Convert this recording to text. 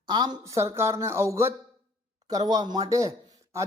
આમ સરકારને અવગત કરવા માટે.